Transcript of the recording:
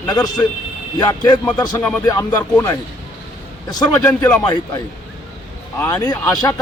या केज मतदारसंघामध्ये आमदार कोण आहे हे सर्व जनतेला माहीत आहे. आणि अशा.